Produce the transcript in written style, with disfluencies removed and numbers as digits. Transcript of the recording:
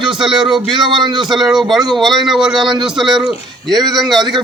చూస్తలేరు, బీద వాళ్ళని చూస్తలేరు, బడుగు బలైన వర్గాలను చూస్తలేరు. ఏ విధంగా అధిక